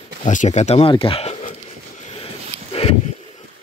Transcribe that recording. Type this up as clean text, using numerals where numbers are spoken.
Hacia Catamarca.